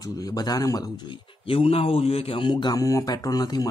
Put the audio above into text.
જોઈએ, બધાને મળવું જોઈએ. એવું ના હોવું જોઈએ કે અમુક ગામોમાં પેટ્રોલ નથી.